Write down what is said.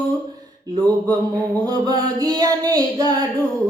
લોભ મોહ ભાગિયાને ગાડું.